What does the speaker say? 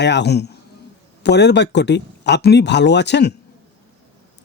হুঁ। পরের বাক্যটি, আপনি ভালো আছেন?